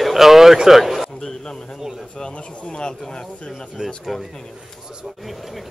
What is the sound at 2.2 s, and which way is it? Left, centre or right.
Speech, left.